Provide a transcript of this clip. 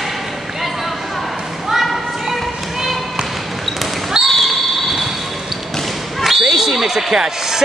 Tracy makes a catch.